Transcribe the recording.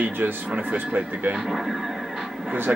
Ages when I first played the game, because I